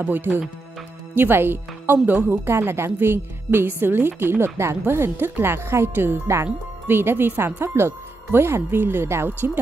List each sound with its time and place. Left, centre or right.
0.0 s speech: right